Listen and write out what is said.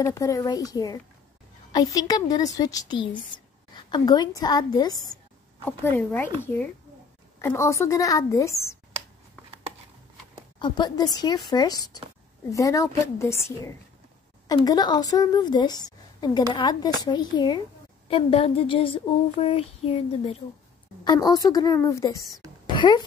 Gonna put it right here. I think I'm gonna switch these. I'm going to add this. I'll put it right here. I'm also gonna add this. I'll put this here first, then I'll put this here. I'm gonna also remove this. I'm gonna add this right here and bandages over here in the middle. I'm also gonna remove this. Perfect.